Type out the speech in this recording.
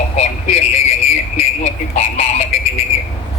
ก่อนเพื่อนเลยอย่างนี้ในงวดที่ผ่านมามันจะเป็นอย่างนี้